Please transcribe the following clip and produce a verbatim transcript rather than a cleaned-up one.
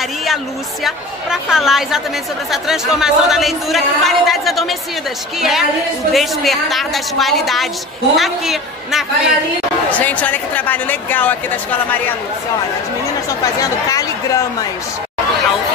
Maria Lúcia para falar exatamente sobre essa transformação da leitura em qualidades adormecidas, que é o despertar das qualidades, aqui na F I G. Gente, olha que trabalho legal aqui da Escola Maria Lúcia. Olha, as meninas estão fazendo caligramas.